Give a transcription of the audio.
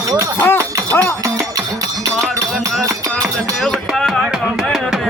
હા હા. મારો નસકાલ દેવતા રમે રે.